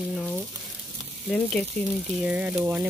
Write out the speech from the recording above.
Now, let me get in there. I don't want